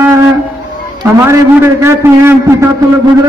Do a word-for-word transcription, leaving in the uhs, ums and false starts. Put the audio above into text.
हमारे बूढ़े कहते हैं पिता तो गुजर।